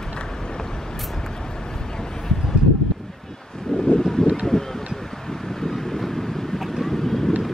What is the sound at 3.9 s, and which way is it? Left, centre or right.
Wind, centre.